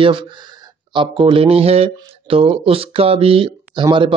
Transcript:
आपको लेनी है तो उसका भी हमारे पास।